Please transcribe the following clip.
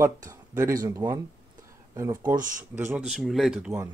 But there isn't one, and of course there's not a simulated one.